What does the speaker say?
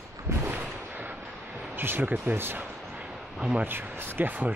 Just look at this, how much scaffold.